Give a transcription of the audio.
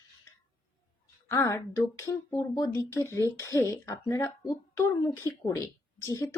আর দক্ষিণ পূর্ব দিকে রেখে আপনারা উত্তরমুখী করে, যেহেতু